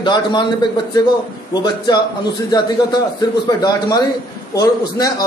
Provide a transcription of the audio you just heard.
डांट मारने पे एक बच्चे को, वो बच्चा अनुसूचित जाति का था, सिर्फ उस पर डांट मारी और उसने।